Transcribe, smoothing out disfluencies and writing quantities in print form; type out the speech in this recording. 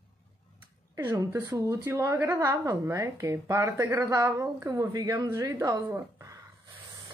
Junta-se o útil ao agradável, não é? Que é a parte agradável que eu vou ficar muito jeitosa.